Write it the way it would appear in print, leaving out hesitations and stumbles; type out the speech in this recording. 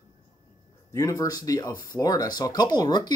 The University of Florida. So a couple of rookies.